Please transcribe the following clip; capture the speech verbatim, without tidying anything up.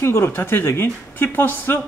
팀그룹 자체적인 티포스.